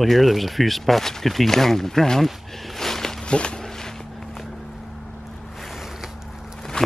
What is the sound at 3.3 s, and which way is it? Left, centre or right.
Speech, left.